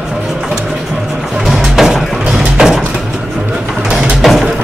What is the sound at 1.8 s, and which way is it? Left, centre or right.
Music, centre.